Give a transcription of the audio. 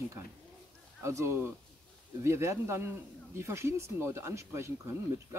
Kann. Also wir werden dann die verschiedensten Leute ansprechen können mit